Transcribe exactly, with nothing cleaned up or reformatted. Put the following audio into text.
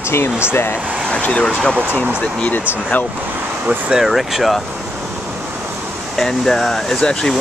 Teams that, actually there was a couple teams that needed some help with their rickshaw, and uh, it's actually.